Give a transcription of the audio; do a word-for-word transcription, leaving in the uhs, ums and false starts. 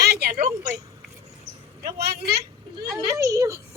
อย่าลงไป ระวังนะลื่นนะ